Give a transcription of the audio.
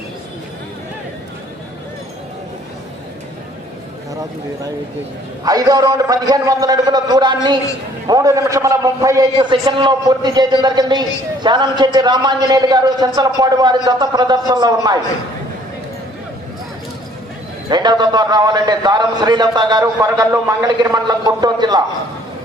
ఐదో రౌండ్ 1500 అడుగుల దూరాన్ని 3 నిమిషముల 35 సెకండ్లో పూర్తి చేయడం జరిగింది. శానంశెట్టి రామాంజనేయులు గారు, చింతలపాడు వారి జత ప్రదర్శనలో ఉన్నాయి. రెండవ జత రావాలంటే దారం శ్రీలత గారు, కొరగల్లు, మంగళగిరి మండలం, గుంటూరు జిల్లా.